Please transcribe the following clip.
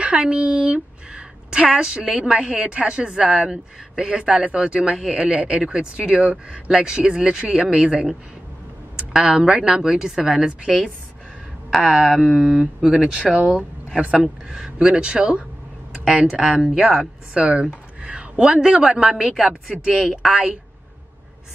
Honey. Tash laid my hair. Tash is the hairstylist I was doing my hair earlier at Adequate Studio. Like, she is literally amazing. Right now I'm going to Savannah's place. We're gonna chill, we're gonna chill, and yeah. So one thing about my makeup today, I